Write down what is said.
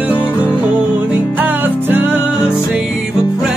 The morning after, save a prayer.